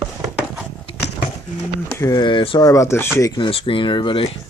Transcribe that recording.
Okay, sorry about the shaking of the screen, everybody.